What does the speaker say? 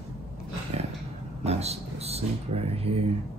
Yeah, nice little sink right here.